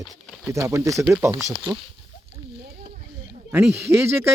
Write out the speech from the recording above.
इथं आपण ते सगळे पाहू शकतो. आणि हे जे काही